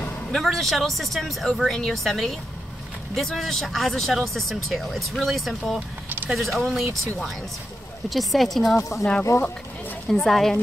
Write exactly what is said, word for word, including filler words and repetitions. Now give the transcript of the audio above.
Remember the shuttle systems over in Yosemite? This one has a, sh- has a shuttle system too. It's really simple because there's only two lines. We're just setting off on our walk in Zion.